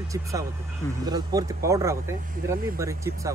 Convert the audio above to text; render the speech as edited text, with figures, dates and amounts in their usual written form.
Chips ಆಗುತ್ತೆ. ಇದರಲ್ಲಿ ಪೂರ್ತಿ ಪೌಡರ್ ಆಗುತ್ತೆ, ಇದರಲ್ಲಿ ಬರೀ ಚಿಪ್ಸ್ ಆಗುತ್ತೆ.